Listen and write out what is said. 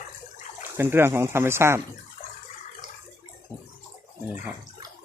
เป็นเรื่องของธรรมชาติ นี่ครับ